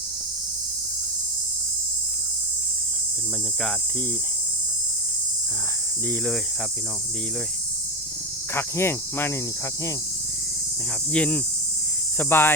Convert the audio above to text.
เป็นบรรยากาศที่ ดีเลยครับพี่น้องดีเลย คักแห้งมานี่คักแห้ง นะครับ เย็น สบาย